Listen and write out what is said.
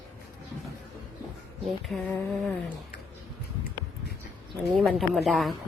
นี่ค่ะ วันนี้วันธรรมดา